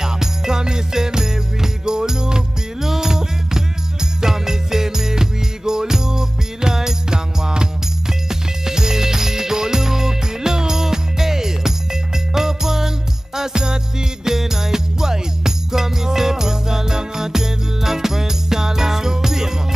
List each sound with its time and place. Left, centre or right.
0.0 s music: centre